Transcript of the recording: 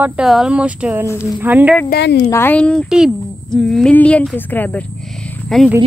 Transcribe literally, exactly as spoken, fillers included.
Got uh, almost uh, one hundred ninety million subscribers. Unbelievable.